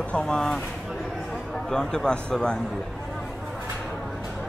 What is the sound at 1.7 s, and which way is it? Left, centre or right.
Speech, centre.